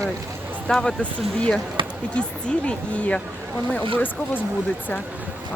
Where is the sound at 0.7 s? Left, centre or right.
Centre.